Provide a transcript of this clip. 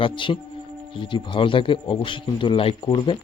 লাগাচ্ছি। যদি ভালো লাগে অবশ্যই কিন্তু লাইক করবে।